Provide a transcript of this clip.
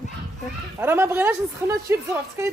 راه ما بغيناش نسخنوا هادشي بزاف، عرفتك.